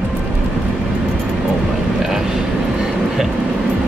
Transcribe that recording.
Oh my gosh.